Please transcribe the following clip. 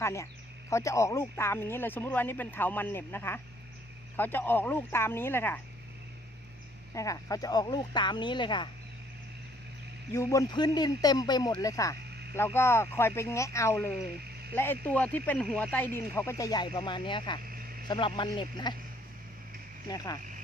ค่ะเนี่ยเขาจะออกลูกตามอย่างนี้เลย สมมุติว่านี่เป็นเถามันเหน็บนะคะ เขาจะออกลูกตามนี้เลยค่ะ นี่ค่ะเขาจะออกลูกตามนี้เลยค่ะ อยู่บนพื้นดินเต็มไปหมดเลยค่ะ เราก็คอยไปแงะเอาเลย และไอตัวที่เป็นหัวใต้ดินเขาก็จะใหญ่ประมาณนี้ค่ะสำหรับมันเหน็บนะ เนี่ยค่ะ